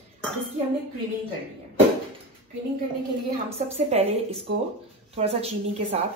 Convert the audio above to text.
अब इसकी हमने क्रीमिंग करनी है। क्रीमिंग करने के लिए हम सबसे पहले इसको थोड़ा सा चीनी के साथ।